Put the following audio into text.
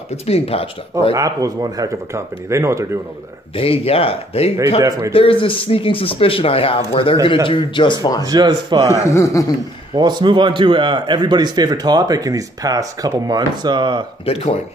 It's being patched up, right? Apple is one heck of a company. They know what they're doing over there. They definitely do. There's this sneaking suspicion I have where they're going to do just fine. Just fine. Well, let's move on to everybody's favorite topic in these past couple months. Bitcoin.